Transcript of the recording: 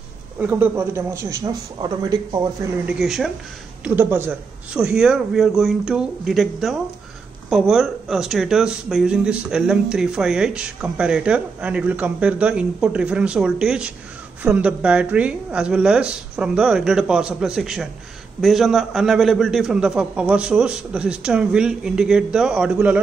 Welcome to the project demonstration of automatic power failure indication through the buzzer. So here we are going to detect the power status by using this LM358 comparator, and it will compare the input reference voltage from the battery as well as from the regulated power supply section. Based on the unavailability from the power source, the system will indicate the audible alert.